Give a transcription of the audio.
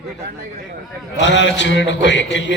फराळाची वेळ नकोय. केली.